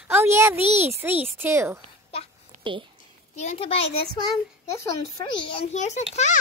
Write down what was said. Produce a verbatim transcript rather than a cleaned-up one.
Oh yeah, these, these too. Yeah. Do you want to buy this one? This one's free, and here's a tag.